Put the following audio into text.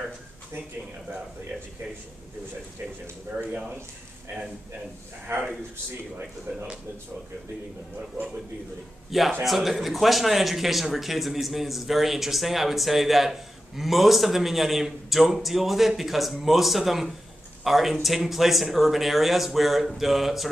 Thinking about the education, the Jewish education, is very young, and how do you see like the Benot Mitzvot leading them? What would be the Yeah, so the question on education for kids in these minyans is very interesting. I would say that most of the minyanim don't deal with it because most of them are taking place in urban areas where the sort